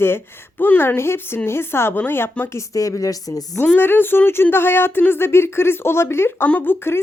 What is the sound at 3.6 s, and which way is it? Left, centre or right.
Speech, left.